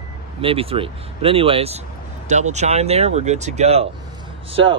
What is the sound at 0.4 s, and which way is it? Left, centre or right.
Speech, centre.